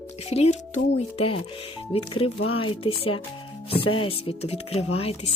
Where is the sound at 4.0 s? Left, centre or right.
Left.